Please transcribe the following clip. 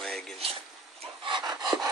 Wagon.